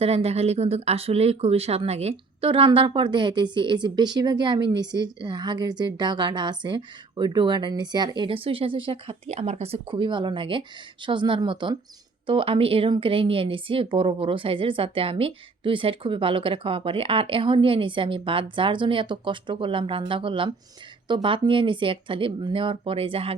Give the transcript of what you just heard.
দেখালে কিন্তু আসলেই খুবই স্বাদ লাগে। তো রান্নার পর দেখাইতেছি এই যে বেশিরভাগই আমি নিছি শাকের যে ডাগাটা আছে ওই ডোগাটা নিছি। আর এটা চুইসা চুইসা খাতি আমার কাছে খুবই ভালো লাগে সজনার মতন। তো আমি এরম করেই নিয়ে নিছি বড় বড় সাইজের, যাতে আমি দুই সাইড খুবই ভালো করে খাওয়া পারি। আর এখন নিয়ে নিছি আমি ভাত, যার জন্য এত কষ্ট করলাম রান্না করলাম। তো ভাত নিয়ে নিছি এক থালি, নেওয়ার পরে যে শাক।